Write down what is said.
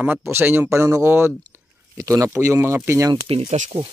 Salamat po sa inyong panonood. Ito na po yung mga pinyang pinitas ko.